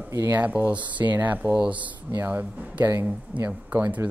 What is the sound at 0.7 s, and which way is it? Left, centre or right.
Speech, right.